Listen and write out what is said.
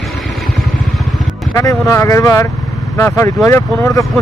এখানে মনে হয় আগের বার, না সরি 2015-তে।